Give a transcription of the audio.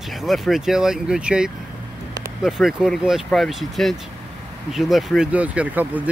Left rear taillight in good shape. Left rear quarter glass privacy tint. Here's your left rear door. It's got a couple of